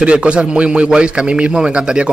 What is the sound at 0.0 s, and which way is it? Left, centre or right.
A man's voice, right.